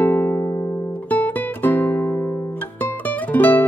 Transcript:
(no speech)